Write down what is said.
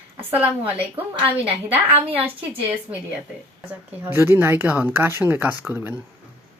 আসসালামু আলাইকুম, আমি নাহিদা, আমি আসছি জেএস মিডিয়াতে। কি হয়? যদি নায়িকা হন, কার সঙ্গে কাজ করবেন?